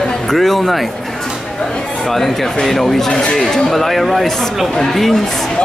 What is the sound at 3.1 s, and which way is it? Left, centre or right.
Speech, left.